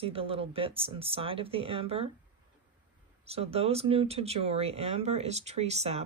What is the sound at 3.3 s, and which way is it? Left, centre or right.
Speech, right.